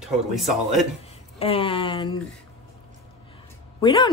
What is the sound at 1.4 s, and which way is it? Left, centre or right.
Speech, centre.